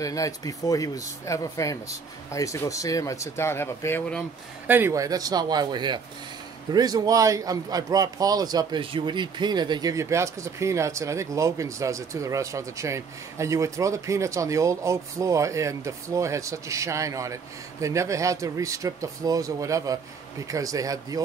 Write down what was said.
Nights before he was ever famous. I used to go see him. I'd sit down and have a beer with him. Anyway, that's not why we're here. The reason why I brought Pollards up is you would eat peanut. They give you baskets of peanuts, and I think Logan's does it too, the restaurant, the chain. And you would throw the peanuts on the old oak floor, and the floor had such a shine on it. They never had to restrip the floors or whatever because they had the